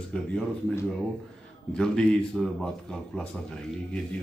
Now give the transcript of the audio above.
कर दिया और उसमें जो है वो जल्दी ही इस बात का खुलासा करेंगे कि जी।